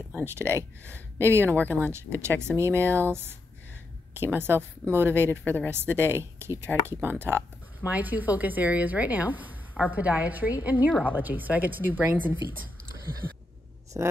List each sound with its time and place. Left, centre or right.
0.1 s speech: right
1.5 s speech: left
2.2 s a woman's voice: right
5.4 s speech: left
5.7 s a woman's voice: right
13.2 s a sound: right
13.9 s speech: right